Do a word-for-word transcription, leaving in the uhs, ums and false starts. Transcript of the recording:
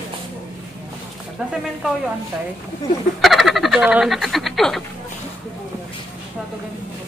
Sa semento yo, antay. Gag. Masyado ganun.